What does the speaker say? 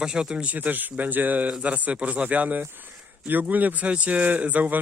Właśnie o tym dzisiaj też będzie, zaraz sobie porozmawiamy. I ogólnie, posłuchajcie, zauważyłem,